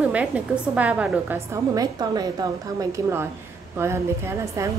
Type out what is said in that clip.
M này, cước số 3 vào được 60 m. Con này toàn thân bằng kim loại, ngoại hình thì khá là sáng.